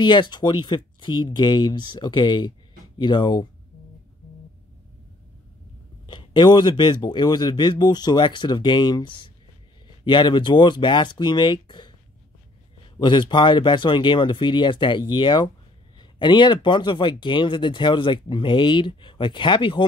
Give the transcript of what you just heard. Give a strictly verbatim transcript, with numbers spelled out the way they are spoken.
D S twenty fifteen games, okay, you know, it was abysmal. It was an abysmal selection of games. You had a Majora's Mask remake, which is probably the best-selling game on the three D S that year. And he had a bunch of like games that Nintendo like made, like Happy Home.